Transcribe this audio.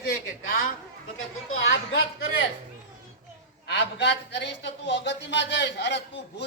કે કાં તો કે તું તો આપઘાત કરેશ, આપઘાત કરીશ તો તું અગતિમાં જઈશ. અરે તું ભૂત.